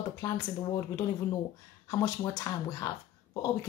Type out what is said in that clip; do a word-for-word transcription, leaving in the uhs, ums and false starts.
The plants in the world, we don't even know how much more time we have. But all we can